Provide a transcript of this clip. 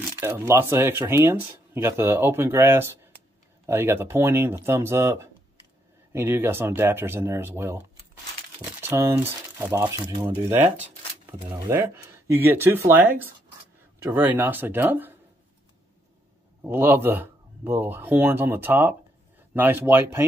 Lots of extra hands. You got the open grasp. You got the pointing, the thumbs up. And you do got some adapters in there as well. So tons of options if you want to do that. Put that over there. You get two flags, which are very nicely done. Love the little horns on the top. Nice white paint.